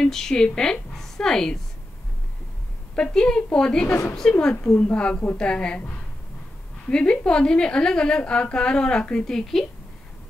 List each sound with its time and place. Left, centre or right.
0.0 s a woman's voice: centre
3.0 s a woman's voice: centre